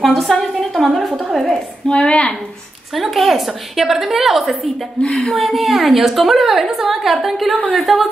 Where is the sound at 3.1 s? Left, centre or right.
Centre.